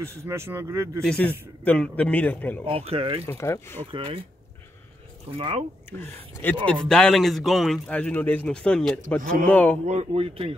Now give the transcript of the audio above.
This is National Grid. This is the meter panel. Okay. Okay. Okay. So now? It's dialing is going. As you know, there's no sun yet. But tomorrow. What do you think?